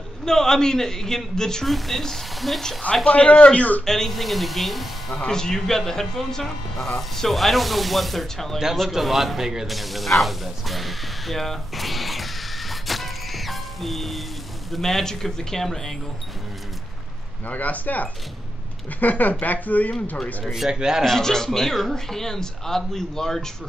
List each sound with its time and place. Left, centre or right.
0.2 s speech: centre
3.1 s speech: left
3.8 s speech: centre
5.1 s speech: centre
8.9 s speech: centre
9.7 s spray: centre
14.7 s speech: centre
17.5 s speech: left
20.5 s speech: centre
21.0 s speech: centre